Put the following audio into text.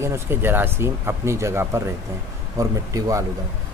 उसके जरासीम अपनी जगह पर रहते हैं और मिट्टी को आलूदा।